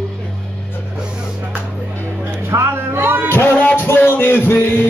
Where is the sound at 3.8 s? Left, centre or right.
Left.